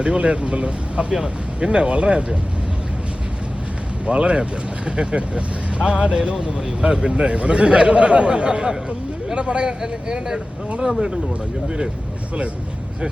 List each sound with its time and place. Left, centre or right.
0.0 s a man's voice: right
4.0 s a man's voice: right
9.8 s speech: right